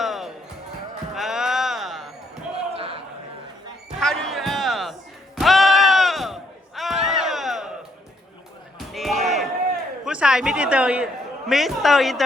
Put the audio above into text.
How do you นี่ผู้ชายมิสเตอร์อินเตอร์.